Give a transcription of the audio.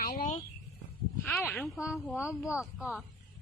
เลย ถ้าหลังพอหัวบอกก่อ